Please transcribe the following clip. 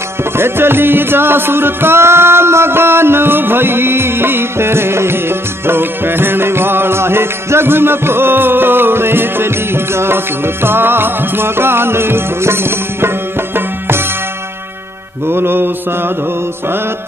चली जा सुरता मगन भई तेरे जो कहने वाला है जग में कोड़े, चली जा सुरता मगन भई। बोलो साधो सत।